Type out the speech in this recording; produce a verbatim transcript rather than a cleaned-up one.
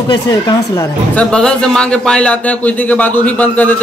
कैसे कहाँ से ला रहे हैं? सर बगल से मांग के पानी लाते हैं, कुछ दिन के बाद वो भी बंद कर देते।